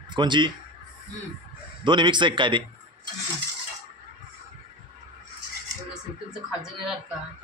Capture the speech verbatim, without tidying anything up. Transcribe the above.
कोणची? हम्म. दोन्ही मिक्स आहे काय ते? एवढं तुमचं खालचं नाही राहत का?